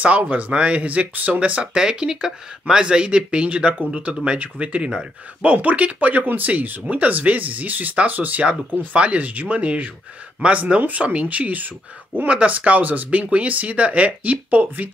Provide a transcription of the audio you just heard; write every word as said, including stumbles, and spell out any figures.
Ressalvas na execução dessa técnica, mas aí depende da conduta do médico veterinário. Bom, por que que pode acontecer isso? Muitas vezes isso está associado com falhas de manejo, mas não somente isso. Uma das causas bem conhecida é hipovitaminose.